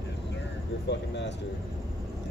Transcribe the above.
Yes, sir. You're a fucking master.